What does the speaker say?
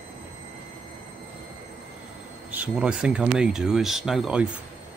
So what I think I may do is, now that I've